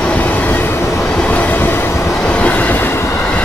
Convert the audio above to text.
(no speech)